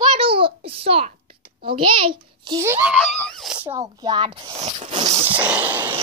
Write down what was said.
Bottle sock. Okay. Oh, God.